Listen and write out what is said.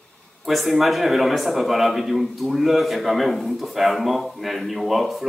Questa immagine ve l'ho messa per parlarvi di un tool che per me è un punto fermo nel mio workflow.